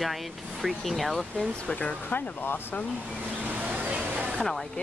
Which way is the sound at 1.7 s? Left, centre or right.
Left.